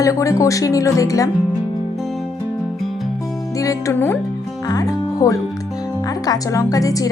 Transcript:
ভালো করে কষিয়ে নিল দেখলাম, দিল একটু নুন আর হলুদ আর কাঁচা লঙ্কা যে।